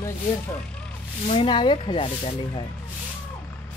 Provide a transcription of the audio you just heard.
150। महीना 1000 रुपया लै है।